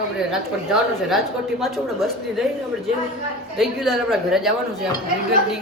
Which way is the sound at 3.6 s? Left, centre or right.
Centre.